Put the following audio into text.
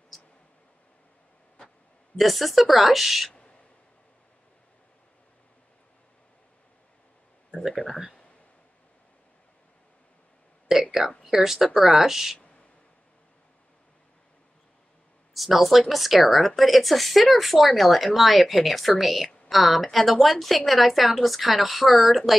This is the brush. Is it gonna? There you go. Here's the brush. Smells like mascara, but it's a thinner formula, in my opinion, for me. And the one thing that I found was kind of hard, like